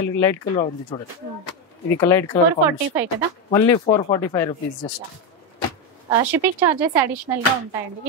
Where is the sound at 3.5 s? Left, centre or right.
Centre.